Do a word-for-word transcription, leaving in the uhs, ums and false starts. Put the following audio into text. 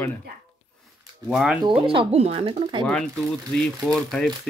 One. ତୋର ସବୁ ମ ଆମେ କ'ଣ ଖାଇବୁ? One, two, three, four, five.